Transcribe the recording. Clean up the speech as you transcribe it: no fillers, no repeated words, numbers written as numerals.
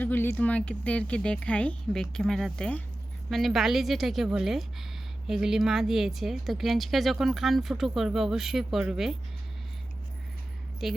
এগুলি তোমাদেরকে দেখাই ব্যাক ক্যামেরাতে, মানে বালি যেটাকে বলে, এগুলি মা দিয়েছে। তো ক্রিয়াংশিকা যখন কান ফুটো করবে অবশ্যই পড়বে।